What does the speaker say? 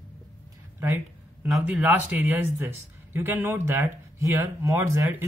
Right? Now the last area is this. You can note that here mod z is